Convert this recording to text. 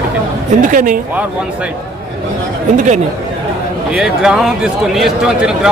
ఎందుకని? War one side. ఎందుకని? ఏ గ్రహం తీసుకుని నీ ఇష్టం వచ్చిన గ్రహం.